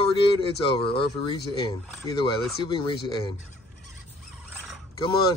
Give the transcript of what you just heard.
Over, dude, it's over. Or if we reach the end. Either way, let's see if we can reach the end. Come on.